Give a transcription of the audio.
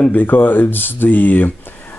Because it's the